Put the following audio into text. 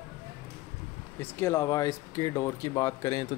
इसके अलावा इसके डोर की बात करें तो।